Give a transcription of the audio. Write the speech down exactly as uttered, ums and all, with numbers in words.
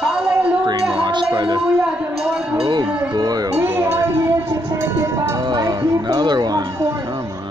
Hallelujah, Brainwashed by the... hallelujah. The Lord will Oh do it. boy, oh boy. We are here to take it back. My Oh, another people will come one. forth. Come on.